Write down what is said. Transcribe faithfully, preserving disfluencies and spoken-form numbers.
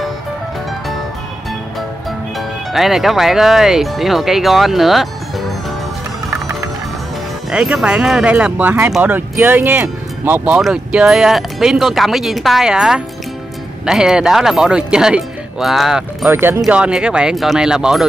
Đây nè các bạn ơi, đi một cây gon nữa. Đây các bạn ơi, đây là hai bộ đồ chơi nha. Một bộ đồ chơi, Pin con cầm cái gì trên tay hả? Đây, đó là bộ đồ chơi. Wow, bộ đồ chơi đánh gon nha các bạn. Còn này là bộ đồ